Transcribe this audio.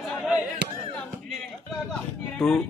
2.